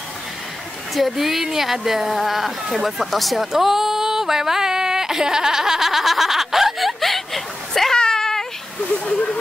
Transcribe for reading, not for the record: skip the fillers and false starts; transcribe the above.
Jadi ini ada kayak buat photoshoot. Oh, bye bye. Say hi.